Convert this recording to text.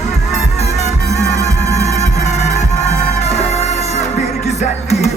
Bir güzelliği.